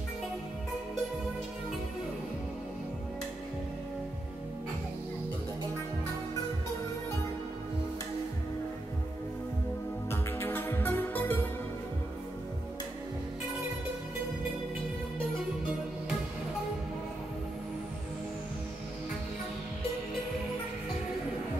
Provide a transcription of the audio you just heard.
(no speech)